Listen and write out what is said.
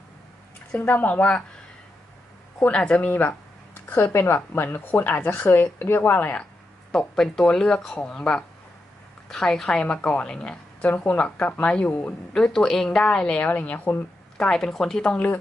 ซึ่งต้องมองว่า คุณอาจจะมีแบบ เคยเป็นแบบเหมือนคุณอาจจะเคยเรียกว่าอะไรอะตกเป็นตัวเลือกของแบบ ใครใครมาก่อนอะไรเงี้ย จนคุณแบบกลับมาอยู่ด้วยตัวเองได้แล้วอะไรเงี้ย คุณกลายเป็นคนที่ต้องเลือก